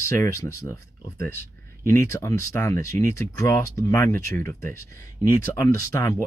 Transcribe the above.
Seriousness of this. You need to understand this. You need to grasp the magnitude of this. You need to understand what